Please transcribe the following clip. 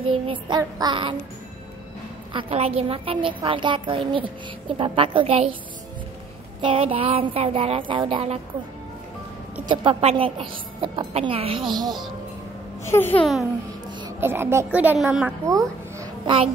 Di Mr. Pan. Aku lagi makan di keluarga aku ini. Di papaku guys. Tuh, dan saudara-saudaraku. Itu papanya guys, itu papanya. Hehe. Dan adekku dan mamaku lagi.